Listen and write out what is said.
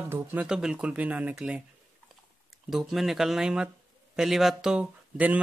धूप में तो बिल्कुल भी ना निकलें, धूप में निकलना ही मत। पहली बात तो दिन में।